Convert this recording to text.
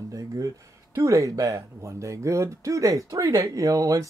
One day good, 2 days bad, 1 day good, 2 days, 3 days, you know, once.